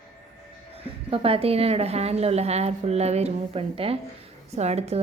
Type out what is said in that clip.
இப்போ பார்த்தீங்கன்னா என்னோடய ஹேண்டில் உள்ள ஹேர் ஃபுல்லாகவே ரிமூவ் பண்ணிட்டேன். ஸோ அடுத்து.